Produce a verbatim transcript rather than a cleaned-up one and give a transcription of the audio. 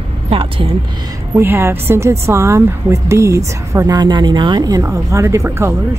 About ten. We have scented slime with beads for nine ninety-nine in a lot of different colors.